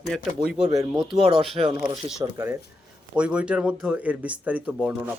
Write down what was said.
আপনি একটা বই পড়বেন, মতুয়া রসায়ন, হরশিত সরকারের, ওই বইটার মধ্যে এর বিস্তারিত বর্ণনা।